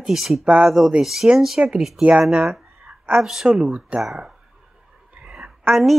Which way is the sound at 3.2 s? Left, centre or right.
Centre.